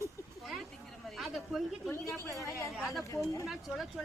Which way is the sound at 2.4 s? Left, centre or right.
Left.